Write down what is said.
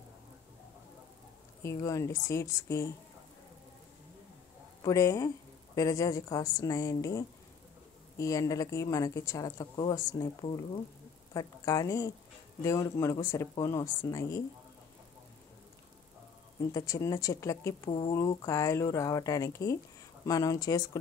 ఇదిగోండి సీడ్స్కి ఇప్పుడే విరజాజి కాస్తున్నాయండి. ఈ ఎండలకి మనకి చాలా తక్కువ వస్తున్నాయి పూలు, బట్ కానీ దేవుడికి మనకు సరిపోను వస్తున్నాయి. ఇంత చిన్న చెట్లకి పువ్వులు కాయలు రావటానికి మనం చేసుకునే.